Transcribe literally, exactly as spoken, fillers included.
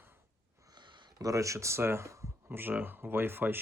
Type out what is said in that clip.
До речі, це вже Wi-Fi.